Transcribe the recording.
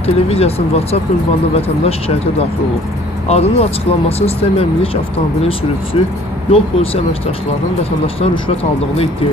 Televiziyasının WhatsApp ünvanına vətəndaş şikayətə daxil olub. Adının açıqlanmasını istəməyən minik avtomobilin sürücüsü yol polisi əməkdaşlarının vətəndaşdan rüşvət aldığını iddia edib.